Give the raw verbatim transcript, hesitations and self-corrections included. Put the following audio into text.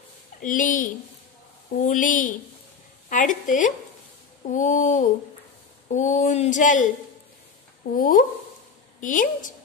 லி உளி. அடுத்து ஊ ஊஞ்சல். உ இஞ்ச்.